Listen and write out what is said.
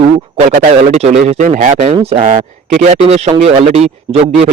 কলকাতায় অলরেডি চলে এসেছেন। হ্যাঁ ফ্রেন্ডস, কেকেআর টিমের সঙ্গে অলরেডি যোগ দিয়ে।